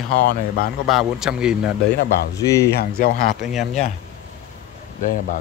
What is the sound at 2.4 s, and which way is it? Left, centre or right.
Speech, centre.